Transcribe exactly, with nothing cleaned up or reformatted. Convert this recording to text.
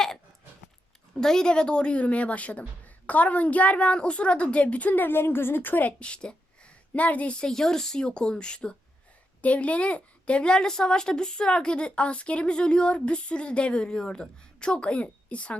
Dayı deve doğru yürümeye başladım. Karvın Gerven o sırada de, bütün devlerin gözünü kör etmişti. Neredeyse yarısı yok olmuştu. Devleri, devlerle savaşta bir sürü askerimiz ölüyor, bir sürü de dev ölüyordu. Çok insan.